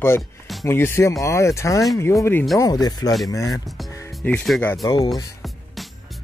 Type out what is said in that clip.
But when you see them all the time, you already know they're flooded, man. You still got those.